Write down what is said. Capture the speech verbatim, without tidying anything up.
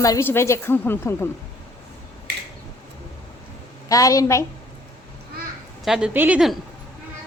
મારે વિશુભાઈ છે ખમ ખમ ખમ ખમ. આર્યનભાઈ, ચા દૂધ પી લીધું ને?